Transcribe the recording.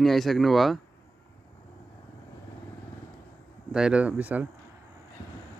आइसक्नु भयो दाइ र विशाल।